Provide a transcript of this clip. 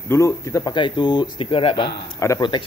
Dulu kita pakai itu sticker wrap ah, ada protection.